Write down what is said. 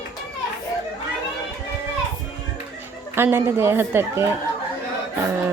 അണ്ണന്റെ ദേഹത്തൊക്കെ.